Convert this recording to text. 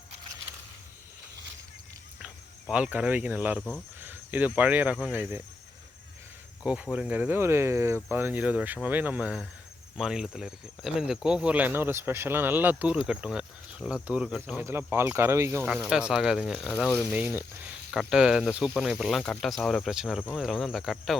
பால் கறவைக்கு நல்லாயிருக்கும். இது பழைய ரகங்க. இது கோஃபோருங்கிறது ஒரு 15-20 வருஷமாகவே நம்ம மாநிலத்தில் இருக்குது. அதேமாதிரி இந்த கோஃபோரில் என்ன ஒரு ஸ்பெஷலாக நல்லா தூறு கட்டுங்க. நல்லா தூறு கட்டும். இதெல்லாம் பால் கறவைக்கும் கட்டை சாகாதுங்க. அதுதான் ஒரு மெயின். கட்டை இந்த சூப்பர் நைப்பர்லாம் கட்டை சாகிற பிரச்சனை இருக்கும். இதில் வந்து அந்த கட்டை.